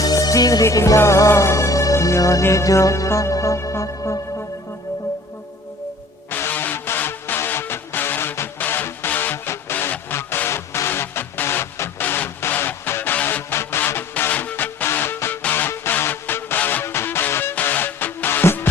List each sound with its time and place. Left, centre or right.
0.0 s music: left
6.3 s music: left